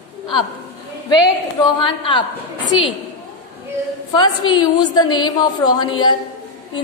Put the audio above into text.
Up. Wait, Rohan, up. See, first we use the name of Rohan here.